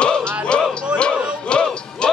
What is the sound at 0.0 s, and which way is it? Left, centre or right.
Music, left.